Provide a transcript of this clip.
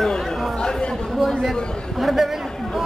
Gol be. Arda böyle.